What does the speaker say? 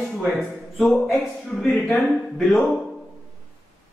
2x. So x should be written below.